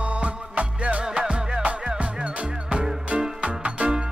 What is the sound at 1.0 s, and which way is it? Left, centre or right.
Music, right.